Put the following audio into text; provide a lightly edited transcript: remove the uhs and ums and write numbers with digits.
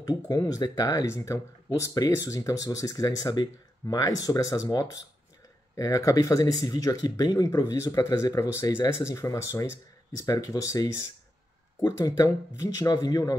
Com os detalhes, então, os preços, então, se vocês quiserem saber mais sobre essas motos. Acabei fazendo esse vídeo aqui bem no improviso para trazer para vocês essas informações. Espero que vocês curtam, então, 29.900.